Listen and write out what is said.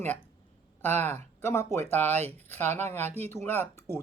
เนี่ย ก็มาป่วยตายคาหน้างานที่ทุ่งราบอู่